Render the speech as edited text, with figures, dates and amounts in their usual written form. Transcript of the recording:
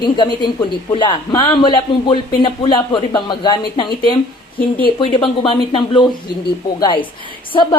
Gamitin kundi pula. Ma'am, wala pong ballpen na pula. Pwede bang maggamit ng itim? Hindi. Pwede bang gumamit ng blue? Hindi po, guys. Sa